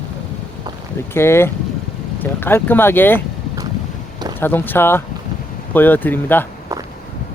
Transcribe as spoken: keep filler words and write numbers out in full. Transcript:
이렇게 제가 깔끔하게 자동차 보여드립니다.